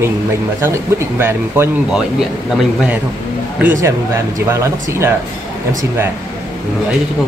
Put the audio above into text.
Mình mà xác định quyết định về thì mình coi như mình bỏ bệnh viện là mình về thôi. Đưa xe mình về, mình chỉ vào nói bác sĩ là em xin về. Mình ấy chứ không.